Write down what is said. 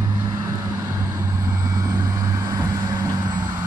(no speech)